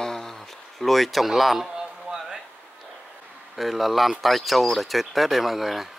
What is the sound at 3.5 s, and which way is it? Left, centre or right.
Speech, centre.